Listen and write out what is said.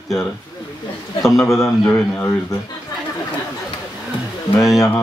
અત્યારે તમને બધાને જોઈને આવી રીતે. મેં અહીંયા.